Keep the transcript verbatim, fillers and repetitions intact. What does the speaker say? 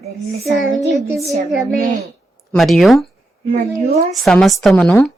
జరిగిన సంగతి నిజమే. మరియు మరియు సమస్తమును.